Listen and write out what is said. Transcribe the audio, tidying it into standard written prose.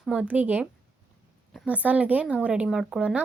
ಮೊದಲಿಗೆ ಮಸಾಲೆಗೆ ನಾವು ರೆಡಿ ಮಾಡ್ಕೊಳ್ಳೋಣ.